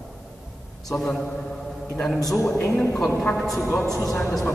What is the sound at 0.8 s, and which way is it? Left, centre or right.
Speech, centre.